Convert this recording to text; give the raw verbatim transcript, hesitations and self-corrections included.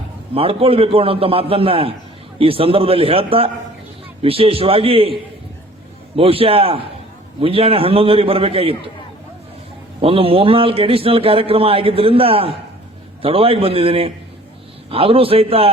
ಮಾಡ್ಕೊಳ್ಬೇಕು ಅನ್ನುವಂಥ ಮಾತನ್ನ ಈ ಸಂದರ್ಭದಲ್ಲಿ ಹೇಳ್ತಾ, ವಿಶೇಷವಾಗಿ ಬಹುಶಃ ಮುಂಜಾನೆ ಹನ್ನೊಂದರಿಗೆ ಬರಬೇಕಾಗಿತ್ತು. ಒಂದು ಮೂರ್ನಾಲ್ಕು ಅಡಿಷನಲ್ ಕಾರ್ಯಕ್ರಮ ಆಗಿದ್ದರಿಂದ ತಡವಾಗಿ ಬಂದಿದ್ದೀನಿ. ಆದರೂ ಸಹಿತ.